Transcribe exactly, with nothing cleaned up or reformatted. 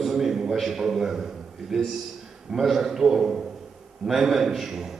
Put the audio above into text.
Розуміємо ваші проблеми. І десь в межах того найменшого.